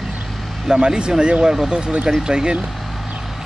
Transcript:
La Malicia, una yegua del Rotoso de Calitraiguén.